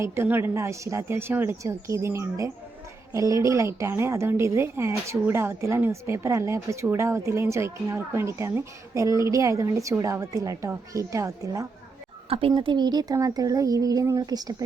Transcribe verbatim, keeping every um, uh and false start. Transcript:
ലൈറ്റൊന്നും ഇടേണ്ട ആവശ്യമില്ല. അത്യാവശ്യം വെളിച്ചമൊക്കെ ഇതിനുണ്ട്. L E D ലൈറ്റാണ്, അതുകൊണ്ട് ഇത് ചൂടാവത്തില്ല. ന്യൂസ് പേപ്പർ അല്ലേ, അപ്പോൾ ചൂടാവത്തില്ല എന്ന് ചോദിക്കുന്നവർക്ക് വേണ്ടിയിട്ടാണ്. L E D ആയതുകൊണ്ട് ചൂടാവത്തില്ല കേട്ടോ, ഹീറ്റ് ആവത്തില്ല. അപ്പോൾ ഇന്നത്തെ വീഡിയോ ഇത്ര മാത്രമേ ഉള്ളൂ. ഈ വീഡിയോ നിങ്ങൾക്ക് ഇഷ്ടപ്പെട്ടു.